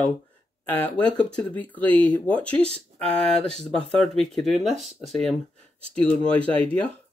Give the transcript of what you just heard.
Welcome to the weekly watches. This is my third week of doing this. I say I'm stealing Roy's idea.